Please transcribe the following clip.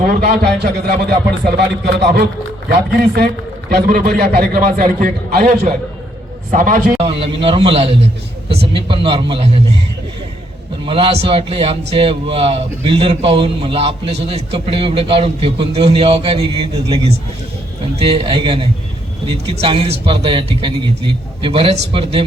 जोरदार टाळ्यांच्या गजरामध्ये आपण सन्मानित करत आहोत यादगिरी सेठ. त्याचबरोबर या कार्यक्रमाचे आणखी एक आयोजक सामाजिक म्हणलं मी नॉर्मल आलेलो आहे, तसं मी पण नॉर्मल आलेलो आहे. पण मला असं वाटलं हे आमचे बिल्डर पाहून म्हणलं आपले सुद्धा कपडे बिपडे काढून फेकून देऊन यावं काय नाही इथंच लगेच. पण ते आहे का नाही, पण इतकी चांगली स्पर्धा या ठिकाणी घेतली. मी बऱ्याच स्पर्धे.